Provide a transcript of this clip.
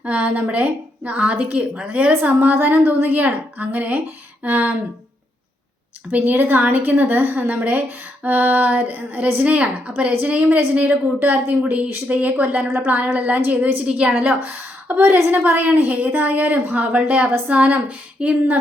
നമ്മുടെ ആദിക്ക് വളരെയേറെ സമാധാനം തോന്നുകയാണ്. അങ്ങനെ പിന്നീട് കാണിക്കുന്നത് നമ്മുടെ രചനയാണ്. അപ്പോൾ രചനയും രചനയുടെ കൂട്ടുകാരത്തെയും കൂടി ഇഷിതയെ കൊല്ലാനുള്ള പ്ലാനുകളെല്ലാം ചെയ്തു വെച്ചിരിക്കുകയാണല്ലോ. അപ്പോൾ രചന പറയാണ്, ഏതായാലും അവളുടെ അവസാനം ഇന്ന്.